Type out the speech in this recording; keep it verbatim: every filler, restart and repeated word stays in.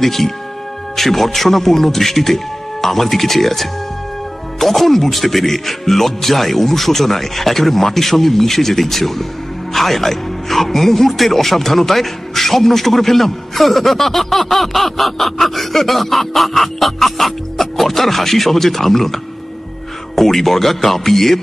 দেখি সে ভর্ৎসনাপূর্ণ দৃষ্টিতে আমার দিকে চেয়ে আছে। তখন বুঝতে পেরে লজ্জায় অনুশোচনায় একেবারে মাটির সঙ্গে মিশে যেতে ইচ্ছে হল। হায় হায়, মুহূর্তের অসাবধানতায় সব নষ্ট করে ফেললাম। কর্তার হাসি সহজে থামল না। কড়িবর্গা কাঁপিয়ে।